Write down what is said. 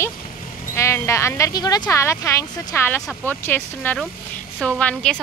And అందరికీ కూడా చాలా thanks, చాలా సపోర్ట్ చేస్తున్నారు. So 1K.